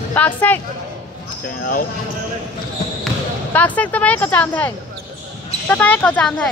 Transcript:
白色，仲有。白色得返一個暫停，得返一個暫停。